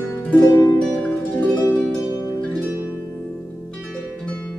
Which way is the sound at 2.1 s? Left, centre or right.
Left.